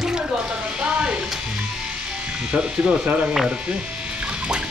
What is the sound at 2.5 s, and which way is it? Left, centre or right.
Speech, right.